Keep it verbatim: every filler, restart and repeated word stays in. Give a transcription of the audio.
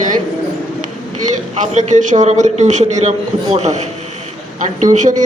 की आपल्या केज शहरामध्ये ट्युशन एरिया खूप मोठा आहे आणि ट्युशन.